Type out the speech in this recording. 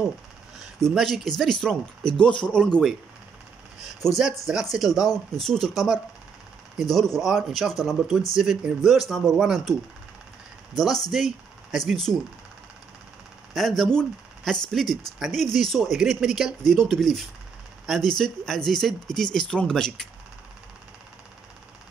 Your magic is very strong. It goes for a long way. For that, the God settled down in Surah Al-Qamar, in the Holy Quran, in chapter number 27, in verse number 1 and 2. The last day has been soon, and the moon has split it. And if they saw a great miracle, they don't believe. And they said it is a strong magic.